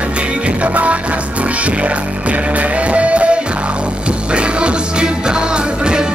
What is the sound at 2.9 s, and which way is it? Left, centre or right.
Music, right.